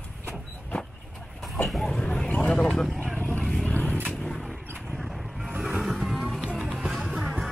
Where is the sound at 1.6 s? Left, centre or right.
Centre.